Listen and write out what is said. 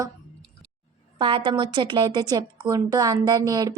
పాత ముచ్చట్లు అయితే చెప్పుకుంటూ అందరిని.